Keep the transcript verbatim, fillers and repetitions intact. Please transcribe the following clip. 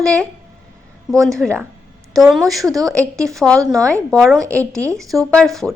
বন্ধুরা, তরমুজ শুধু একটি ফল নয়, বরং এটি সুপারফুড।